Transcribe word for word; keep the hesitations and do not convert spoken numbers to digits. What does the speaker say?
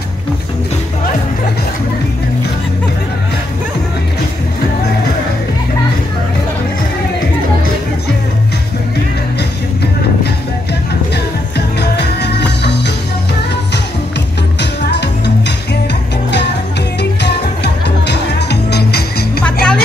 Empat kali.